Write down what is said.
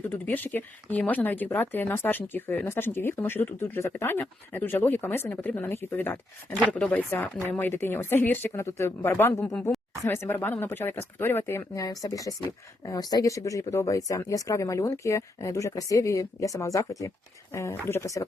Тут віршики, і можна навіть їх брати на старшенький вік, тому що тут вже запитання, тут вже логіка, мислення, потрібно на них відповідати. Дуже подобається моїй дитині ось цей віршик, вона тут барабан, бум-бум-бум. Саме з цим барабаном вона почала якраз повторювати все більше слів. Ось цей віршик дуже їй подобається. Яскраві малюнки, дуже красиві, я сама в захваті, дуже красива.